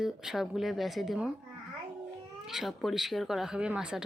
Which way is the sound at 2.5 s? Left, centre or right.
Centre.